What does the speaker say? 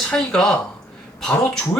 차이가 바로 조회.